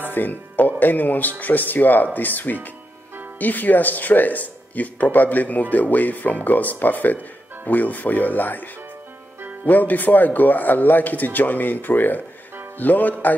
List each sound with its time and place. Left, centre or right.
0.1 s speech: left
9.7 s speech: left